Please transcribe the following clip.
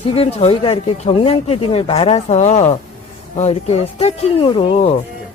지금 저희가 이렇게 경량 패딩을 말아서 이렇게 스타킹으로.